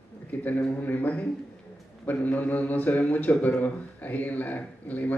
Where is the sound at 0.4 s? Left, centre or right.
Left.